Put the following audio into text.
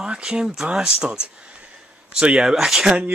Fucking bastard. So yeah, I can't